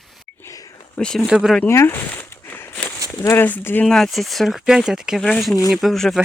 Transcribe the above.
Усім доброго дня. Зараз 12:45, а таке враження, ніби вже.